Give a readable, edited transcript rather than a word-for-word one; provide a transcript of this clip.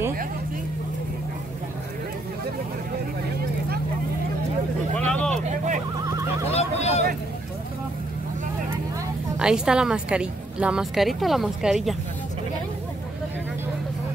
Ahí está la mascarilla, la mascarita, la mascarilla.